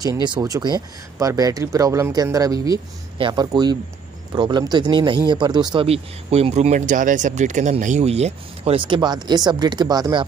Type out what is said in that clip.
Changes हो चुके हैं, पर बैटरी प्रॉब्लम के अंदर अभी भी यहाँ पर कोई प्रॉब्लम तो इतनी नहीं है, पर दोस्तों अभी कोई इम्प्रूवमेंट ज़्यादा इस अपडेट के अंदर नहीं हुई है। और इसके बाद इस अपडेट के बाद में।